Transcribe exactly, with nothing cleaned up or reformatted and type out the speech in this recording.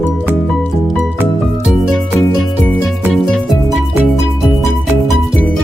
(no speech)